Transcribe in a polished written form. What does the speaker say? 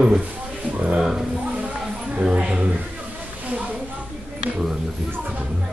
Aa,